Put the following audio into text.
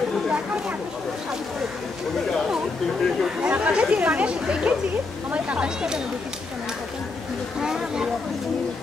দেখেছি, মানে দেখেছি। আমার তাকাসটা কেন, দেখিস কেন? কখন। হ্যাঁ।